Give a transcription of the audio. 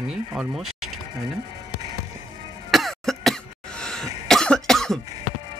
नि अलमोस्ट, होइन।